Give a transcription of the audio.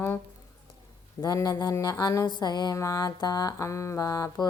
धन्य धन्य अनुसय माता अम्बा।